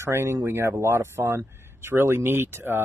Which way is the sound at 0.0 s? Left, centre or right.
Right.